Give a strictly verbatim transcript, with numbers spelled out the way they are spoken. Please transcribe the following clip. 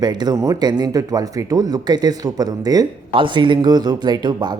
Bedroom ten into twelve feet look అయితే super ఉంది. Fall ceiling, roof light బాగా.